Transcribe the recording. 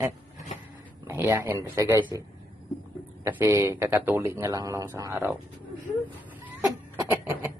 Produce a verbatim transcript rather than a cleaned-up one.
Mahiyain pa siya guys eh. Kasi kakatuli niya lang nung isang araw.